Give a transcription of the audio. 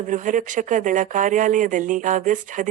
ಗೃಹರಕ್ಷಕ ದಳ ಕಾರ್ಯಾಲಯದಲ್ಲಿ ಆಗಸ್ಟ್.